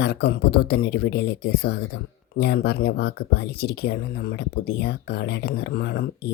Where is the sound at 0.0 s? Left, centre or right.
Left.